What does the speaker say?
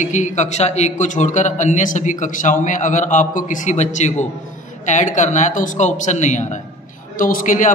कि कक्षा 1 को छोड़कर अन्य सभी कक्षाओं में अगर आपको किसी बच्चे को ऐड करना है तो उसका ऑप्शन नहीं आ रहा है, तो उसके लिए।